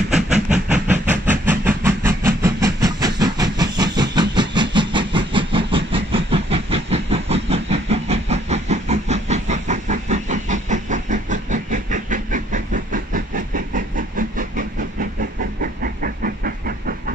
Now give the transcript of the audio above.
(no speech)